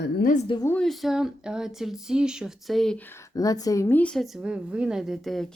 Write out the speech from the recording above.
Не здивуюся, тільці, що на цей місяць ви винайдете.